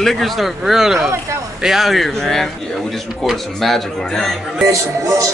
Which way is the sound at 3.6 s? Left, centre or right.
Centre.